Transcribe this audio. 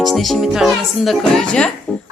İçine şimdi tarhanasını da koyacak.